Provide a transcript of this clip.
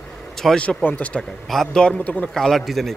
650 টাকা। ভাত দেওয়ার মতো কোনো কালার ডিজাইন নেই।